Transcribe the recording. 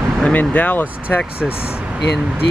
I'm in Dallas, Texas, in